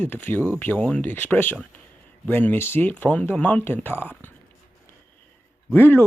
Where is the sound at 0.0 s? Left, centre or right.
Left.